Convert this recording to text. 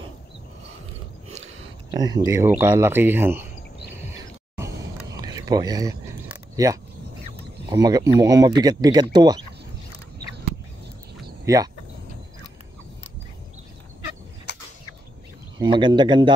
Ay, hindi ho kalakihan. Po, ya. Ya. Mukhang mabigat-bigat to ah. Ya. Maganda-ganda.